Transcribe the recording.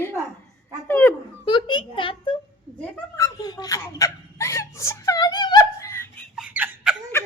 রুই কাতু। যেটা মনে করবা তাই। শাড়ি।